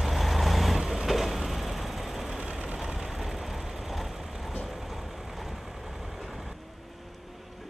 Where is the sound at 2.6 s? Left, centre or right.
Centre.